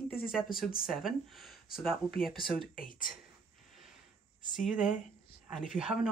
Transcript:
This is episode 7, so that will be episode 8. See you there. And if you haven't